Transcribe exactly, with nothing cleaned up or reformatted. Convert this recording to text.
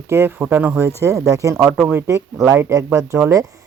ফোটানো হয়েছে। দেখেন, অটোমেটিক লাইট একবার জ্বলে।